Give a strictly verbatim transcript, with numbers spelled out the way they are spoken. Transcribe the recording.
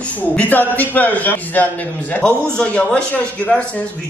Soğuk. Bir taktik vereceğim izleyenlerimize. Havuza yavaş yavaş girerseniz.